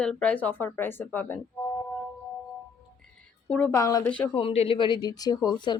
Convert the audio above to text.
Price, offer প্রাইসে পাবেন। পুরো বাংলাদেশে হোম ডেলিভারি দিচ্ছি হোলসেল।